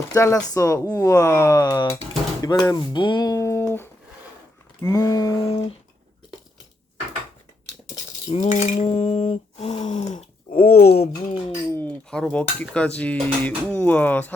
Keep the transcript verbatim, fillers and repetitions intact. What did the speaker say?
잘랐어. 우와. 이번엔 무, 무, 무, 무. 오, 무. 바로 먹기까지. 우와.